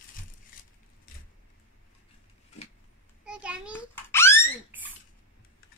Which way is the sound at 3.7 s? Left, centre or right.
Centre.